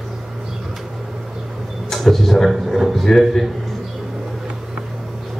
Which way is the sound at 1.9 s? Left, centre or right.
Centre.